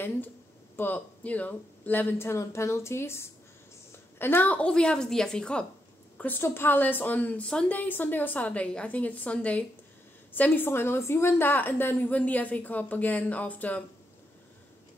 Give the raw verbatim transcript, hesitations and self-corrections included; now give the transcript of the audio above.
End, but you know, eleven ten on penalties. And now all we have is the F A Cup. Crystal Palace on Sunday, Sunday or Saturday. I think it's Sunday. Semi-final. If we win that and then we win the F A Cup again after.